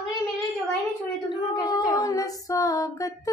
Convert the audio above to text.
मेरे जगह ही नहीं छोड़ी तो मैं कैसे चढ़ाऊंगा? स्वागत।